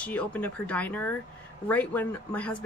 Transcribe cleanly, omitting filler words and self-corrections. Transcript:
She opened up her diner right when my husband